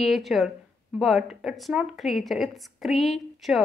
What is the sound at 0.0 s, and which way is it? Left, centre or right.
A woman's voice, centre.